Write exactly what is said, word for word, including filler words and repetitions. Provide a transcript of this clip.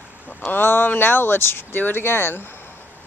Um, now let's do it again.